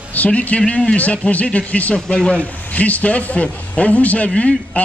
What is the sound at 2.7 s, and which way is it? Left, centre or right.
A man's voice, left.